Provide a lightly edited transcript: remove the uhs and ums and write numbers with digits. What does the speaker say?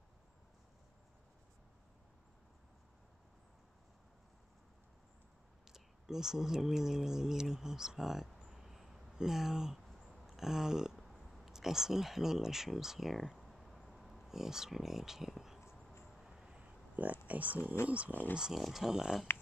This is a really, really beautiful spot. Now, I seen honey mushrooms here yesterday too. But I seen these ones, the Altoma.